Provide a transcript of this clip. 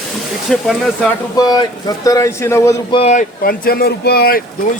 150, 60 रुपये, 70, 80, 90 रुपये, 95 रुपये, 200.